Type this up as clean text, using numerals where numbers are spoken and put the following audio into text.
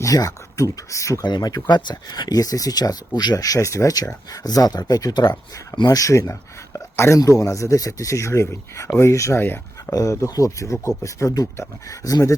Як тут, сука, не матюкаться, если сейчас уже 6 вечера, завтра 5 утра машина, арендована за 10 тисяч гривень, виїжджає до хлопців в окопи з продуктами, з медициною.